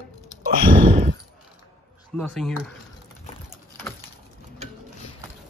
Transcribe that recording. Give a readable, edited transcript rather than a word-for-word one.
There's nothing here.